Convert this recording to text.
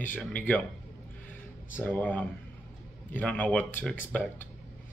Migo. So you don't know what to expect.